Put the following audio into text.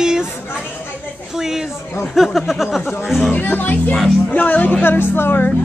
Please. Please. You didn't like it? No, I like it better slower.